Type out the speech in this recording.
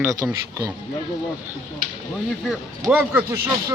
Мене там шукав. Я до вас шукав. Ну ніфіга. Вовка, ти що все?